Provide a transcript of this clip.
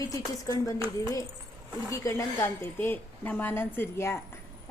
ಚುಚ್ಚಿಸ್ಕೊಂಡು ಬಂದಿದ್ದೀವಿ. ಹುಡುಗಿ ಕಣ್ಣಂಗೆ ಕಾಣ್ತೈತೆ ನಮ್ಮ ಆನಂದ್ ಸೂರ್ಯ.